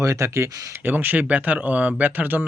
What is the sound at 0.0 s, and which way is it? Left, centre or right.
Speech, right.